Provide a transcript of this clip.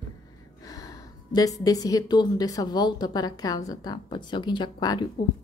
Desse retorno, dessa volta para casa, tá? Pode ser alguém de Aquário ou